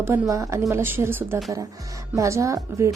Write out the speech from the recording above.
बनवा आणि मला शेअरसुद्धा करा. माझ्या.